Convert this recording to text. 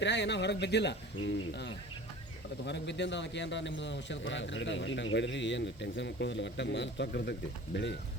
ಏನೋ ಹೊರಗೆ ಬಿದ್ದಿಲ್ಲ. ಅದಕ್ಕೆ ಹೊರಗೆ ಬಿದ್ದಿಂದ ಅದಕ್ಕೆ ಏನಾರ ನಿಮ್ದು ಔಷಧ ಕೊಡತ್ರಿ? ಹೊಡ್ರಿ, ಏನು ಟೆನ್ಷನ್ ಮಾಡ್ಕೊಳ್ಳೋದಿಲ್ಲ. ಒಟ್ಟ ಮಾಲ್ ಸ್ಟಾಕ್ ಇರ್ತೈತಿ ಬೆಳೆ.